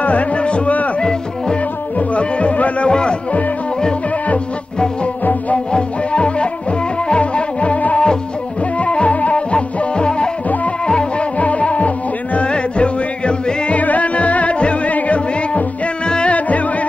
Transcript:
النفس وأبو فلواه. أنا توي قلبي وأنا توي قلبي أنا توي.